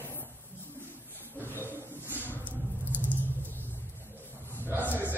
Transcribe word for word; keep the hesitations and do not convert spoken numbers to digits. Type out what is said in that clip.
Grazie.